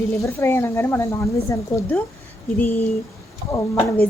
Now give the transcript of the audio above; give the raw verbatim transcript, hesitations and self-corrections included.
Liver fry అనగానే మనం non veg అనుకోవద్దు, ఇది మన వెజ్.